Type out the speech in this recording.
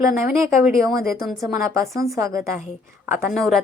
आपलं नवीन एका व्हिडिओमध्ये तुमचं मनापासून स्वागत आहे. आता नवरात्र.